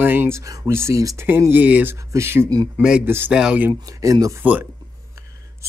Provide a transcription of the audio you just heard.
Lanez receives 10 years for shooting Meg Thee Stallion in the foot.